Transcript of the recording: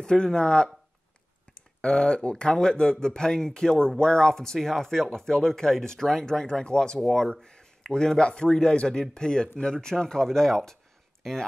Through the night, kind of let the painkiller wear off and see how I felt. I felt okay. Just drank, drank, drank lots of water. Within about 3 days, I did pee another chunk of it out. And